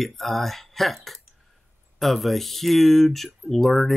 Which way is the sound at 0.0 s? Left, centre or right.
Centre.